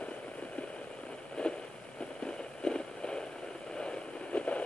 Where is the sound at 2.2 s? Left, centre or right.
Centre.